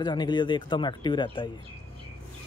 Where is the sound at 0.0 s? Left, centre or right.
Centre.